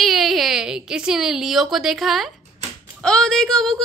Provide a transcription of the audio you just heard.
ये किसी ने लियो को देखा है? ओ देखो वो।